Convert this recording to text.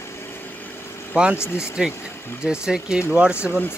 पांच डिस्ट्रिक्ट जैसे कि लोअर